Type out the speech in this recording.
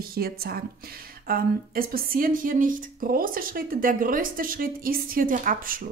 Hier zeigen. Es passieren hier nicht große Schritte, der größte Schritt ist hier der Abschluss.